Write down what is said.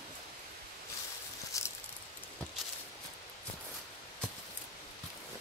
(no speech)